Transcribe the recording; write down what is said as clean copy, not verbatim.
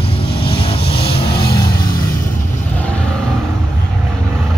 (no speech)